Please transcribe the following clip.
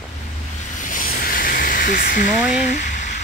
Es ist 9.